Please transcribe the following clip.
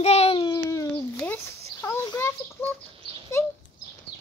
Then this holographic look thing.